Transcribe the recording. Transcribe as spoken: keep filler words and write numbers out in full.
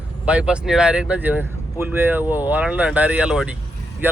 बायपासने direct ना जे पूल ओलांडला, डायरेक्ट यालवाडी.